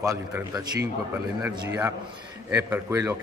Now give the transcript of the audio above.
Quasi il 35% per l'energia, è per quello che.